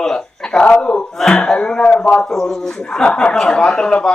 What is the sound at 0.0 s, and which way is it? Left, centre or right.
A man's voice, centre.